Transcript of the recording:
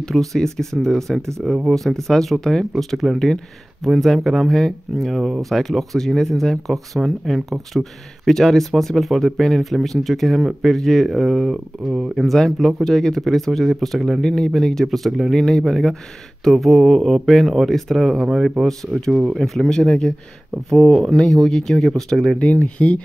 Through से इसकी वो सिंथेसाइज्ड होता है प्रोस्टाग्लैंडीन। वो एंजाइम का नाम है cyclooxygenase enzyme COX-1 and COX-2 which are responsible for the pain inflammation। जो कि हम फिर ये एंजाइम ब्लॉक हो जाएगी तो फिर इस वजह से प्रोस्टाग्लैंडीन नहीं बनेगी। जब प्रोस्टाग्लैंडीन नहीं बनेगा तो वो पेन और इस तरह हमारे पास जो इन्फ्लेमेशन है कि वो नहीं होगी, क्योंकि प्रोस्टाग्लैंडीन ही।